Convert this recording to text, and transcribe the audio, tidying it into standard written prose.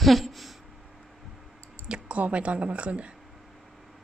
หยิบคอไปตอนกลางคืนเลย